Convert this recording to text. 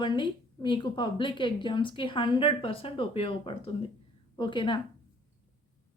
అండి, మీకు పబ్లిక్ ఎగ్జామ్స్కి 100% ఉపయోగపడుతుంది. ఓకేనా?